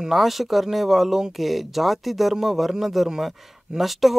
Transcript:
नाश करने वालों के जाति धर्म वर्ण धर्म नष्ट।